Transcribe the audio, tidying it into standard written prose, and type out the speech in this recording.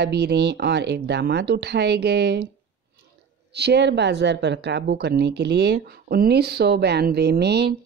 तदाबीरें और इक़दामात उठाए गए। शेयर बाज़ार पर काबू करने के लिए 1992 में।